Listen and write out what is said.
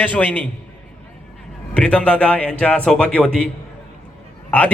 वहिनी प्रीतम दादा यांच्या सौभाग्यवती. आधी.